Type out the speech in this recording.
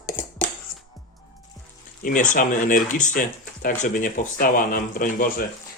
I mieszamy energicznie, tak żeby nie powstała nam, broń Boże,